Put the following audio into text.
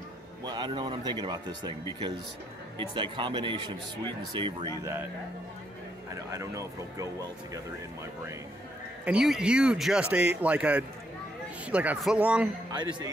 Well, I don't know what I'm thinking about this thing because it's that combination of sweet and savory that I don't know if it'll go well together in my brain. And you just ate like a foot long? I just ate.